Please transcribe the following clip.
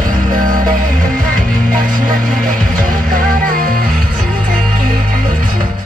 노래가 날 다시 만나게 해줄 거라. 진작에 알지.